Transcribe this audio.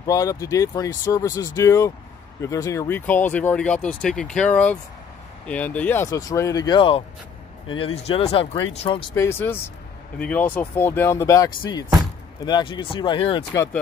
Brought it up to date for any services due. If there's any recalls, they've already got those taken care of. And yeah, so it's ready to go. And yeah, these Jettas have great trunk spaces, and you can also fold down the back seats. And then actually you can see right here, it's got